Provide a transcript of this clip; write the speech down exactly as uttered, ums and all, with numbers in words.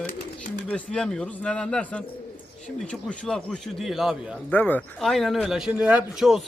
Şimdi besleyemiyoruz. Neden dersen şimdiki kuşçular kuşçu değil abi ya. Değil mi? Aynen öyle. Şimdi hep çoğu.